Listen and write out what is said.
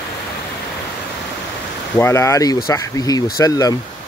Wa ala alihi wa sahbihi wa sallam.